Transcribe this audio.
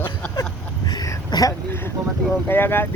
1,000 pa matitira. Oh, kaya nga.